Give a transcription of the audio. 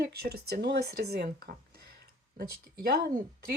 Якщо розтягнулася резинка, значить, я